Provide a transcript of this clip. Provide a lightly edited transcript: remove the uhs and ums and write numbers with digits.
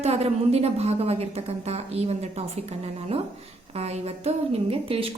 ಅದರ ಮುಂದಿನ ಭಾಗವಾಗಿರ್ತಕ್ಕಂಥ ಈ ಒಂದು ಟಾಪಿಕನ್ನು ನಾನು ಇವತ್ತು ನಿಮಗೆ.